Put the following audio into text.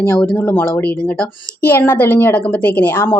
ഞാൻ ഒരു നുള്ളു മുളക് പൊടി ഇടും കേട്ടോ. ഈ എണ്ണ തെളിഞ്ഞ് കിടക്കുമ്പോഴത്തേക്കിനെ ആ.